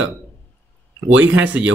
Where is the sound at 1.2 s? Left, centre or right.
Right.